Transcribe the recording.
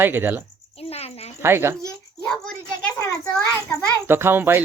आहे का त्याला? आहे का? या पोरीच्या केसाला चव आहे का बाय? तो खाऊन पाहिले.